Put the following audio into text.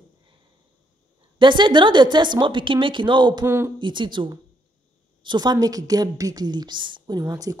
Dem say dem no dey tell small pikin make e no open e teeth o. So far make e get big lips when e wan take.